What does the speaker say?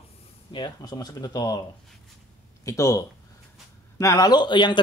Ya, langsung masuk pintu tol. Itu. Nah, lalu yang